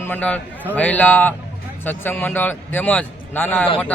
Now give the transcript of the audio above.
મંડળ, મહિલા સત્સંગ મંડળ તેમજ નાના મોટા.